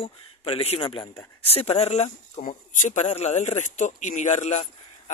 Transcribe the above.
Para elegir una planta, separarla del resto y mirarla.